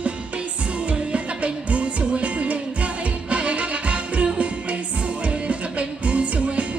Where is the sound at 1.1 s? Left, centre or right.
Right.